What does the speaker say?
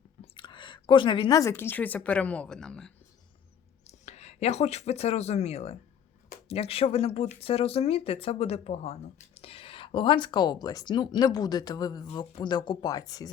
Кожна війна закінчується перемовинами. Я хочу, щоб ви це розуміли. Якщо ви не будете це розуміти, це буде погано. Луганська область. Ну, не будете ви в деокупації.